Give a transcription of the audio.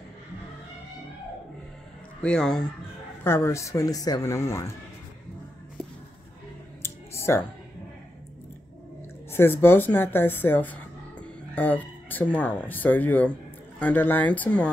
We on Proverbs 27:1. So, it says, boast not thyself of tomorrow. So you'll underline tomorrow.